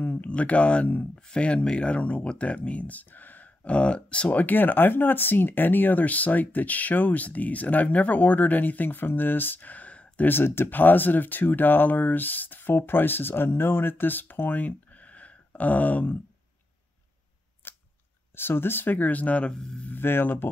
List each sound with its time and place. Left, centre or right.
0.0 s speech: left
10.3 s speech: left
17.6 s chewing: left
18.3 s speech: left